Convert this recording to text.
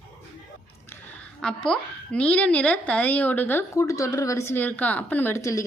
அப்போது நீல நிற தரையோடுகள் கூட்டுத்தொடர் வரிசையில் இருக்கா? அப்போ நம்ம எடுத்து எழுதிக்கலாம்.